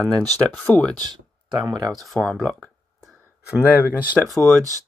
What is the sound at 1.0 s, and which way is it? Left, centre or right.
Speech, right.